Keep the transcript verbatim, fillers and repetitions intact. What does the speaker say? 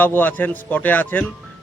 বাবু আছেন, স্পটে আছেন।